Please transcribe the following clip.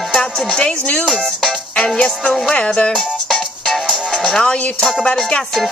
About today's news, and yes, the weather. But all you talk about is gas and